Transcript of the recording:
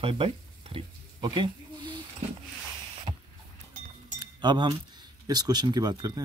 5/3। Okay, अब हम इस क्वेश्चन की बात करते हैं।